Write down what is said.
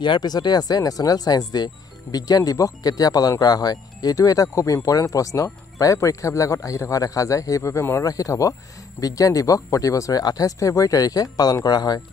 ইয়াৰ পিছতে আছে national science day. বিজ্ঞান দিৱস কেতিয়া পালন কৰা হয়? এইটো এটা খুব ইম্পৰ্টেণ্ট প্ৰশ্ন, প্ৰায় পৰীক্ষাবিলাকত আহি থকা দেখা যায়, সেইবাবে মনত ৰাখি থ'ব। বিজ্ঞান দিৱস প্ৰতি বছৰে 28 ফেব্ৰুৱাৰী তাৰিখে পালন কৰা হয়।